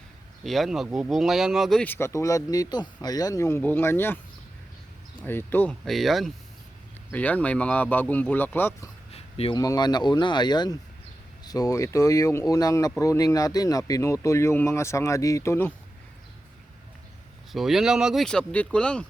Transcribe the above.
Ayan, magbubunga yan mga gawiks, katulad nito. Ayan, yung bunga niya. Ay, ito, ayan. Ayan, may mga bagong bulaklak. Yung mga nauna, ayan. So, ito yung unang na-pruning natin na pinutol yung mga sanga dito, no. So, yan lang mga gawiks, update ko lang.